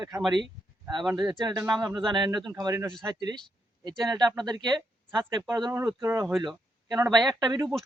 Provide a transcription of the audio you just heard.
খামারি, আমার চ্যানেলটার নাম আপনারা জানেন, নতুন খামারি 937। এই চ্যানেলটা আপনাদেরকে সাবস্ক্রাইব করার জন্য অনুরোধ করা হইলো, কেননা ভাই একটা ভিডিও পোস্ট।